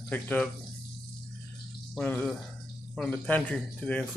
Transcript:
Picked up one of the pantry today.